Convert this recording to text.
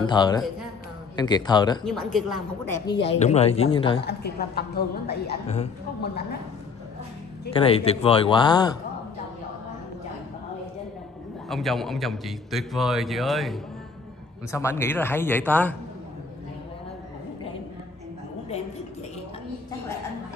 Thờ đó. Anh Kiệt thờ đó. Nhưng mà anh Kiệt làm không có đẹp như vậy. Đúng rồi, dĩ nhiên rồi. Anh Kiệt làm tầm thường lắm, tại vì anh có một mình anh á. Cái này tuyệt vời quá. Ông chồng chị tuyệt vời chị ơi. Làm sao mà anh nghĩ ra hay vậy ta? Ngủ đêm thức dậy chắc là anh.